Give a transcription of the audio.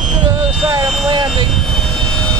To the other side, I'm landing.